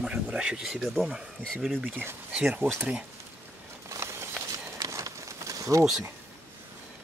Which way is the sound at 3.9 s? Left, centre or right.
Right.